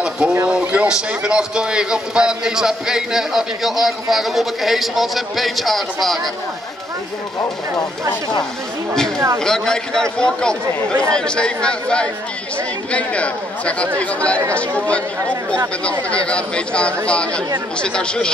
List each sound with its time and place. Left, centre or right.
0.0 s a sound: centre
0.5 s a man's voice: centre
9.4 s speech: centre
15.8 s speech: centre